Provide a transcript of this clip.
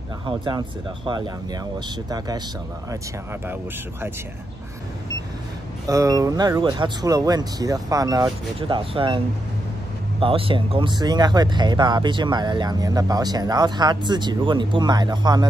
然后这样子的话，2年我是大概省了2250块钱。那如果它出了问题的话呢，我就打算保险公司应该会赔吧，毕竟买了2年的保险。然后他自己如果你不买的话呢，